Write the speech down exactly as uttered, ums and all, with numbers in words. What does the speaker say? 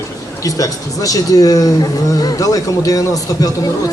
Якийсь текст. Значить, е, в далекому дев'яносто п'ятому році.